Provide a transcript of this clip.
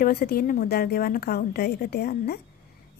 ඊට පස්සේ තියෙන්නේ මුදල් ගෙවන්න කවුන්ටර් එකට යන්න.